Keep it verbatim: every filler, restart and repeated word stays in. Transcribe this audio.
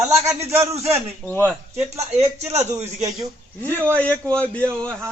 કલાકારની જરૂર છે નહીં. ઓવે. કેટલા એક કેટલા જોવી છે કેજો. જે હોય, એક હોય, બે હોય.